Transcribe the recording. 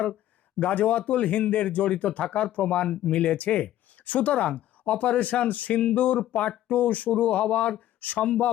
গাজওয়াতুল হিন্দের জড়িত থাকার প্রমাণ মিলেছে। সুতরাং অপারেশন সিন্দুর পার্ট 2 শুরু হওয়ার সম্ভব।